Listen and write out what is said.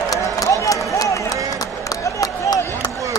One red, one blue.